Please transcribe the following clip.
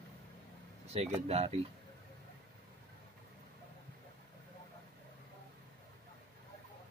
Sa secondary.